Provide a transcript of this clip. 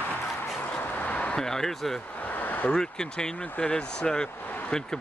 Now here's a root containment that has been